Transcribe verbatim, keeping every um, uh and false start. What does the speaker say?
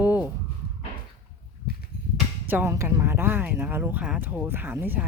จองกันมาได้นะคะ ลูกค้าโทรถามนิชา